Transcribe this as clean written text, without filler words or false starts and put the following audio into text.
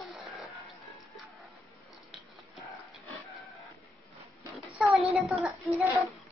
そう、二度と二度と。